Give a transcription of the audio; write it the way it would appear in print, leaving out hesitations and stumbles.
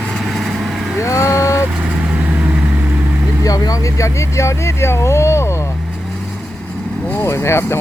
เยอะ นิดเดียวพี่น้องนิดเดียวนิดเดียวนิดเดียวโอ้ โอ้เห็นไหมครับจัง